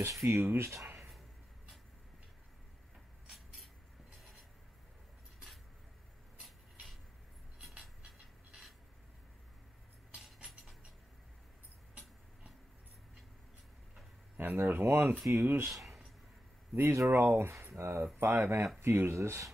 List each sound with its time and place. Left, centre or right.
0.3 s speech: right
0.9 s a sound: centre
3.3 s vehicle: centre
6.4 s a sound: centre
8.0 s a sound: centre
10.2 s a sound: centre
14.3 s speech: right
16.7 s speech: right
17.1 s speech: right
17.7 s speech: right
18.2 s speech: right
18.8 s speech: right